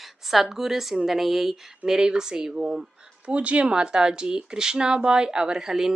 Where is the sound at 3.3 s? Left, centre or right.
Right.